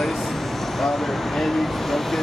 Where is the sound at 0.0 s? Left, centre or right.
Centre.